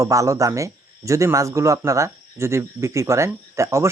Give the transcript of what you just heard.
ভালো দামে যদি মাছগুলো আপনারা যদি বিক্রি করেন, তা অবশ্যই।